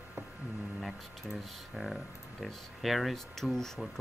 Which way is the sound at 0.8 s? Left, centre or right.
Centre.